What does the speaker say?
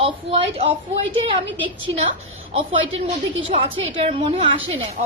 Off white, of হোয়াইটের আমি দেখছি না, অফ হোয়াইটের মধ্যে কিছু আছে, এটার মনে হয় আসে না।